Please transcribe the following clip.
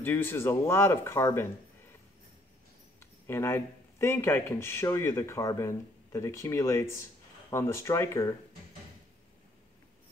Produces a lot of carbon, and I think I can show you the carbon that accumulates on the striker.